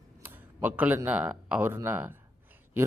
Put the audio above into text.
ಮಕ್ಕಳನ್ನು ಅವ್ರನ್ನ.